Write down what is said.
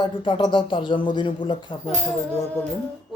একটু টাটা দাও, তার জন্মদিন উপলক্ষে আপনারা সবাই দোয়া করবেন।